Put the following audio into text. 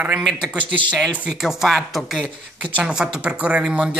In mente questi selfie che ho fatto, che ci hanno fatto percorrere i mondiali.